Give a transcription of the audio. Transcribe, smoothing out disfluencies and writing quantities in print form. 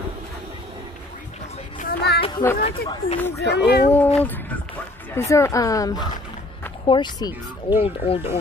Mama, can we go to the museum The old, these are horse seats. Old, old, old.